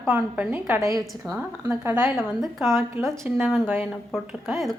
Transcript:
On பண்ணி கடாயை வச்சுக்கலாம். அந்த கடாயில் வந்து 1/4 கிலோ சின்ன வெங்காயம் நான் போட்டிருக்கேன். இது.